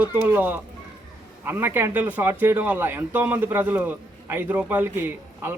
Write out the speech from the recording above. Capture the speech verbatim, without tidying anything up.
ప్రభుత్వంలో అన్న క్యాంటీన్లు స్టార్ట్ చేయడం వల్ల ఎంతోమంది ప్రజలు ఐదు రూపాయలకి.